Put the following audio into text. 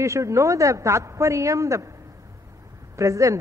You should know the Tatparyam, the present,